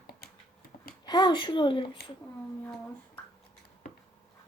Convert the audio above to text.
Ha, şurada öldürmüşsün. Olmuyor.